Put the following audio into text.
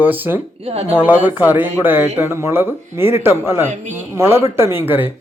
ദോശയും മുളക് കറിയും കൂടെ ആയിട്ടാണ്. മുളക് മീനിട്ട അല്ല, മുളവിട്ട മീൻ കറി.